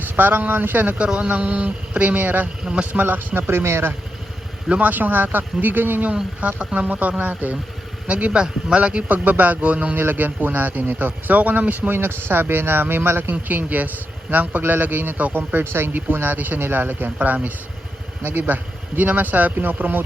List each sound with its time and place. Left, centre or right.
0.0 s a man's voice: right
0.9 s speech: right
2.6 s speech: right
3.0 s speech: right
4.7 s a man's voice: right
6.6 s speech: right
6.8 s a man's voice: right
8.0 s speech: right
9.1 s a man's voice: right
10.0 s a man's voice: right
11.9 s speech: right
13.6 s a man's voice: right
18.2 s a man's voice: right